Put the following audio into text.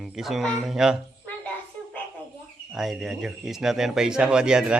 Kishu mummy, હા. 10 રૂપિયા કઈ ગયા? આઈ રહ્યા જો. કૃષ્ણા તો એને પૈસા હોવા યાદ.